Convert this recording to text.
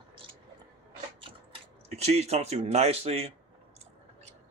The cheese comes through nicely.